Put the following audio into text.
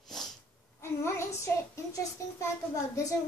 And one interesting fact about desert